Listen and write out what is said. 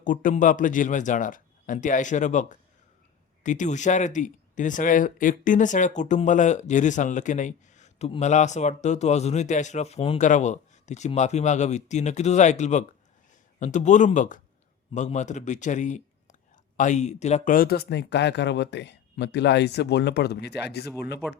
कुटुंब आपलं जेलमध्ये जाणार. आणि ती ऐश्वर्या बघ किती हुशार आहे ती, तिने सगळ्या एकटीने सगळ्या कुटुंबाला जेरीस आणलं की नाही. तू मला असं वाटतं तू अजूनही त्या ऐश्वर्याला फोन करावं, तिची माफी मागावी, ती नक्की तुझं ऐकेल बघ, आणि तू बोलून बघ. मग मात्र बिचारी आई, तिला कळतच नाही काय करावं ते. मग तिला आईचं बोलणं पडतं, म्हणजे ते आजीचं बोलणं पडतं.